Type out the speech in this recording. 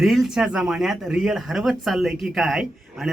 रीलच्या जमान्यात रिअल हरवत चाललंय की काय? आणि.